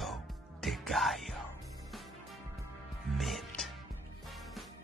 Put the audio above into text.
De Gallo. Mint.